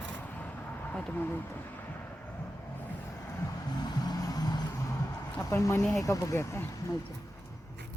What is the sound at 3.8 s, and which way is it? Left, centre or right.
Vehicle, left.